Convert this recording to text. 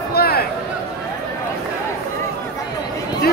Leg.